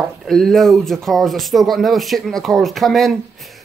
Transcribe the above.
Loads of cars. I've still got another shipment of cars coming.